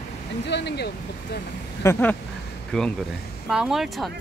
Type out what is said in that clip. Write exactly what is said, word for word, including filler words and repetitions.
안 좋아하는 게 없- 없잖아. 그건 그래. 망월천.